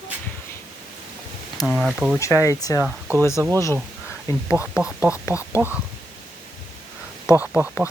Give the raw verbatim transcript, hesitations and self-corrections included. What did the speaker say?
Е, Получається, коли завожу, він пах-пах-пах-пах-пах. Пах-пах-пах.